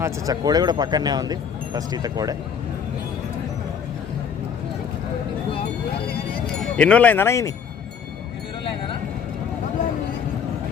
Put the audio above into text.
అచ్చా, కోడే కూడా పక్కనే ఉంది. ఫస్ట్ ఈత కోడే. ఎన్ని రోజులు అయిందన్నా ఈయన?